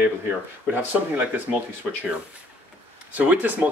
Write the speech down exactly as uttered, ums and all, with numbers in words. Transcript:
Here, we'd have something like this multi-switch here. So with this multi